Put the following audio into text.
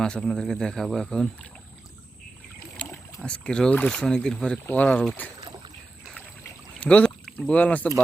মাছ আপনাদেরকে দেখাবো এখন। আজকে রোদ উঠছে অনেকদিন পরে, কড়া রোদ। বোয়াল মাছ তো।